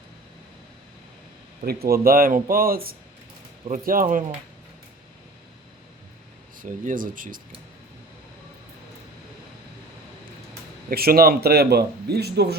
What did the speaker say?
Прикладаємо палець, протягуємо. Все, є зачистка. Якщо нам треба більш довжину,